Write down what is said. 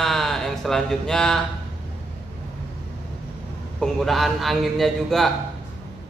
Yang selanjutnya penggunaan anginnya juga.